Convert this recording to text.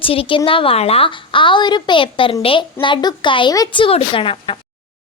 വെച്ചിരിക്കുന്ന വള ആ ഒരു പേപ്പറിന്റെ നടുക്കായി വെച്ച് കൊടുക്കണം.